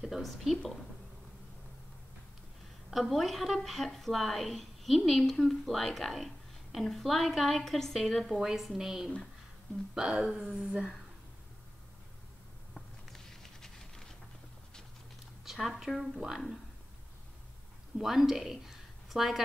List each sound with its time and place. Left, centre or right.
0.0 s a woman's voice: centre
2.9 s a woman's voice: centre
12.7 s patter: centre
15.4 s speech: centre
17.9 s speech: centre